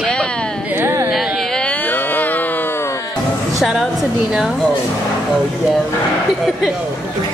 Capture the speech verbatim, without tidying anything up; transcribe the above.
Yeah. Yeah. Yeah. Shout out to Dino. Oh, oh, you already uh, no.